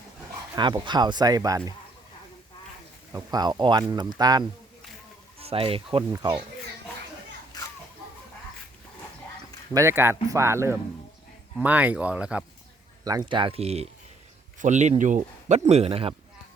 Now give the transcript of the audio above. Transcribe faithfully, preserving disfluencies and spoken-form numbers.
หาบักพร้าวใส่บานนี่ บักพร้าวอ่อนน้ำตาล ใส่ข้นเขา บรรยากาศฟ้าเริ่ม ไหม้ออกแล้วครับ หลังจากที่ ฝนลิ้นอยู่เบิดมือนะครับ